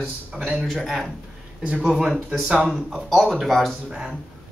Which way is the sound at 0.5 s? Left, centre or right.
Centre.